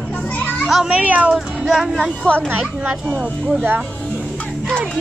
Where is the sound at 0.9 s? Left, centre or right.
Right.